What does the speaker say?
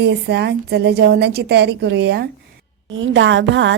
असा. चला, जेवणाची तयारी करूया. डाळ भात.